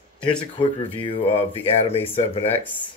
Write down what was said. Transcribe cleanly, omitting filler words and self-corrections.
Here's a quick review of the Atom A7X.